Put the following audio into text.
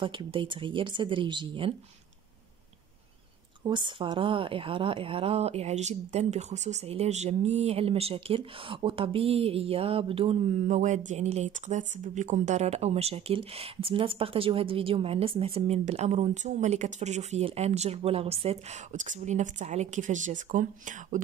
كيبدا يتغير تدريجيا. وصفة رائعة رائعة رائعة جدا بخصوص علاج جميع المشاكل، وطبيعية بدون مواد يعني اللي تقدر تسبب لكم ضرر أو مشاكل. نتمنى تبارطاجيو هذا الفيديو مع الناس مهتمين بالأمر، وأنتم اللي كتفرجوا فيا الآن تجربوا la recette وتكتبوا لينا في التعاليق كيفاش جاتكم.